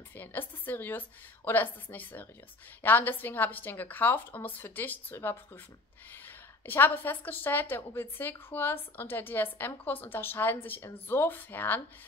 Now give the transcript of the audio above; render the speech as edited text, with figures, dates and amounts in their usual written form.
Empfehlen? Ist es seriös oder ist es nicht seriös? Ja, und deswegen habe ich den gekauft, um es für dich zu überprüfen. Ich habe festgestellt, der UBC-Kurs und der DSM-Kurs unterscheiden sich insofern,